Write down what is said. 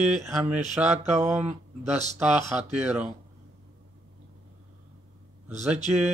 همیشه کوم د ستا خاطر، زه چې.